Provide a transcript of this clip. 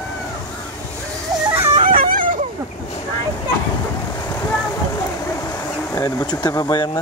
Evet, Buçuktepe Bayırı'nı.